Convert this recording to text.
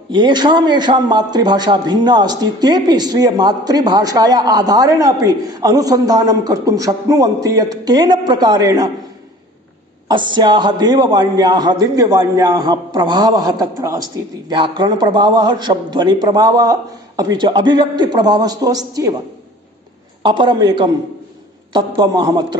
येषां येषां मातृभाषा भिन्ना अस्ति तेपि स्वीयमातृभाषाया आधारेण अपि अनुसन्धानं कर्तुं शक्नुवन्ति यत् केन प्रकारेण अस्याः देववाण्याः दिव्यवाण्याः प्रभावः तत्र अस्ति इति। व्याकरणप्रभावः, शब्दध्वनिप्रभावः, अपि च अभिव्यक्तिप्रभावस्तु अस्त्येव। अपरमेकं तत्त्वम् अहमत्र।